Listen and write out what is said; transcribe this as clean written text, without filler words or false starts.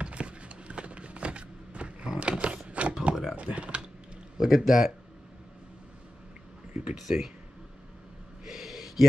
Pull it out there. Look at that. You could see. Yeah.